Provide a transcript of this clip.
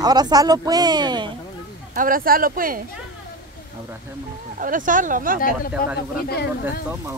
Abrazarlo, pues. Abrazarlo, pues. Abracémoslo, pues. Abrazarlo, más. Te abrazo un gran dolor de estómago.